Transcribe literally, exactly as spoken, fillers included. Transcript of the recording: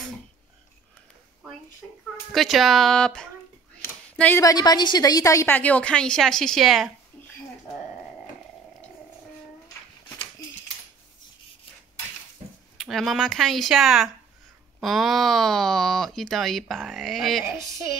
Good job。那一把你把你写的一到一百给我看一下，谢谢。让妈妈看一下。哦，一到一百。